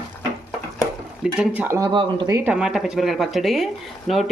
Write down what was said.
నిజంగా చాలా బాగుంటుంది టమాటా పచ్చిమిరపకాయల పచ్చడి. నోటి.